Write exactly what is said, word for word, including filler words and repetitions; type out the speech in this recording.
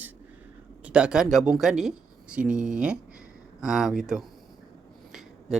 Kita akan gabungkan di sini eh. Ha, begitu.